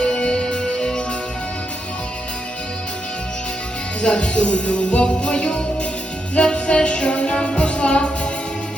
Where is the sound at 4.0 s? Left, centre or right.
Left.